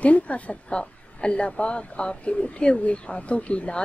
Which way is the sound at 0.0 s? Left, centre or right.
Left.